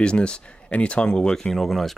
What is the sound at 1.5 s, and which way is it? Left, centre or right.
Speech, centre.